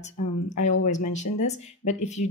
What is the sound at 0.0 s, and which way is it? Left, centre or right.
Speech, centre.